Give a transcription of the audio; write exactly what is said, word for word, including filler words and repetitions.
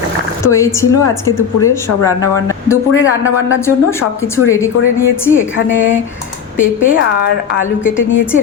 তো এই ছিল আজকে দুপুরের সব রান্নাবান্না। দুপুরে রান্নাবান্নার জন্য সব কিছু রেডি করে নিয়েছি। এখানে পেঁপে আর আলু কেটে নিয়েছি।